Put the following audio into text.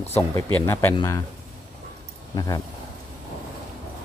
ส่งไปเปลี่ยนหน้าแปลนมานะครับ